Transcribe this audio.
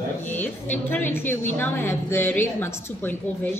Yes. And currently we now have the RaveMux 2.0 version.